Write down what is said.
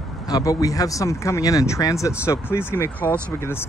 But we have some coming in transit, so please give me a call so we can discuss.